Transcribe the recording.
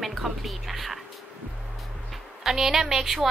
Complete นะคะ อันนี้เนี่ย make sure.